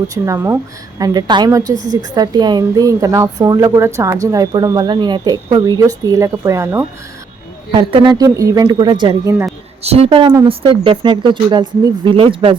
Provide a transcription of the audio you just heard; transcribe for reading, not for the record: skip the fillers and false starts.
కూర్చున్నాము. And time వచ్చేసి 6:30 అయింది. ఇంకా నా ఫోన్లో కూడా ఛార్జింగ్ అయిపోవడం వల్ల నేనైతే ఎక్కువ వీడియోస్ తీయలేకపోయాను. భరతనాట్యం ఈవెంట్ కూడా జరిగింది. శిల్పారామం వస్తే డెఫినెట్గా చూడాల్సింది విలేజ్ బజార్.